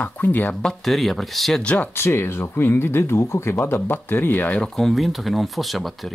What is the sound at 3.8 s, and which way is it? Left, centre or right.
Speech, left.